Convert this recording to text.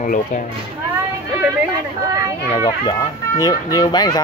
Luộc ra là gọt vỏ. Nhiêu bán sao?